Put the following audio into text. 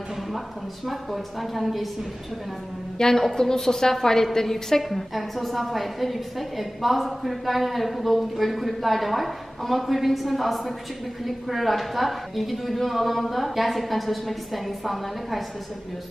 Tanımak, tanışmak bu açıdan kendini geliştirmek için çok önemli oluyor. Yani okulun sosyal faaliyetleri yüksek mi? Evet, sosyal faaliyetler yüksek. Bazı kulüpler, her okulda olduğu gibi öyle kulüpler de var. Ama kulübün içinde de aslında küçük bir klik kurarak da ilgi duyduğun alanda gerçekten çalışmak isteyen insanlarla karşılaşabiliyorsun.